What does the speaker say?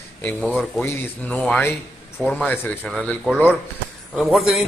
En modo arcoíris no hay forma de seleccionar el color. A lo mejor sería